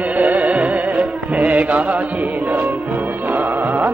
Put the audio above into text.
해가 지는 부산.